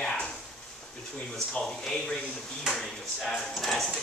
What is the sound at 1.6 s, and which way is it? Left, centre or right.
A woman's voice, centre.